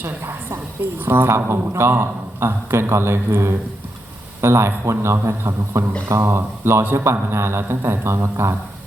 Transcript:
เชิญค่ะ 3 ปี ครับผมก็อ่ะเกริ่นก่อนเลยคือ หลายๆคนเนาะแฟนคลับทุกคนก็รอเชือกป่านมานานแล้วตั้งแต่ตอนประกาศ